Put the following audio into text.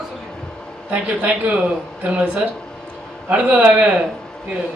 Thank you, thank you Thirumalai sir. அடுத்ததாக.